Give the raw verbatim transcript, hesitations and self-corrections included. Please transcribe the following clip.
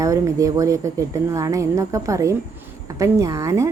എല്ലാവരും ഇതേപോലെയൊക്കെ കെട്ടുന്നതാണ് എന്നൊക്കെ പറയും. അപ്പം ഞാൻ.